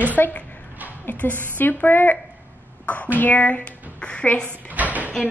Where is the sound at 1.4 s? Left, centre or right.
Left.